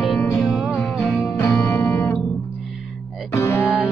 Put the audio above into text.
Inyo. At kahit